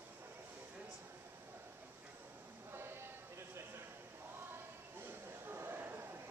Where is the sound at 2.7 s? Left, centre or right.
Right.